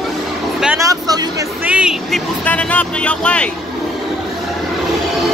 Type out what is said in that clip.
Stand up so you can see people standing up in your way.